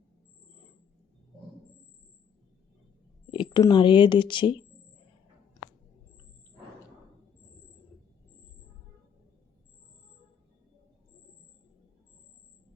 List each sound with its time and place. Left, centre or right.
3.3 s speech: centre